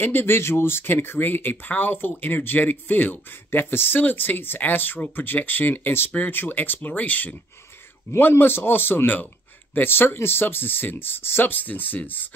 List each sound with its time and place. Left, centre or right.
0.0 s speech: left